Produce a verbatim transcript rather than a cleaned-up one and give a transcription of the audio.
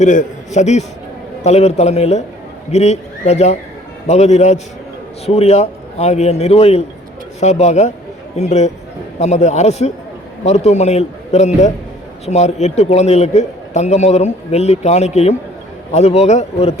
திரு சதீஷ் தலைவர் தலைமையில் கிரி, ரஜா, பகவதிராஜ், சூர்யா ஆகிய நிர்வாகிகள் சார்பாக இன்று நமது அரசு மருத்துவமனையில் பிறந்த சுமார் எட்டு குழந்தைகளுக்கு தங்க மோதிரம், வெள்ளி காணிக்கையும், அதுபோக ஒரு.